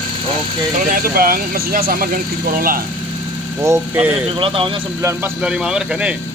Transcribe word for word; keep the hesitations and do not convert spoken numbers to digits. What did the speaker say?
Oke. Kalau itu, Bang, mesinnya sama dengan Great Corolla. Oke. Tapi Great Corolla tahunnya sembilan puluh empat sembilan puluh lima, regane.